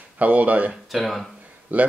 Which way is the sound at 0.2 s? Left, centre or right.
Right.